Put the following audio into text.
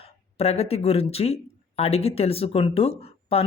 ప్రగతి గురించి అడిగి తెలుసుకుంటూ.